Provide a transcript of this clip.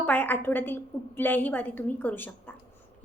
उपाय आठवड्यातील कुठल्याही वारी तुम्ही करू शकता.